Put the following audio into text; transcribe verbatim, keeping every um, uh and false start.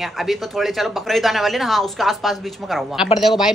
अभी तो थोड़े चलो बकरीद आने वाले ना, हाँ उसके आसपास बीच में कराऊंगा। यहाँ पर देखो भाई।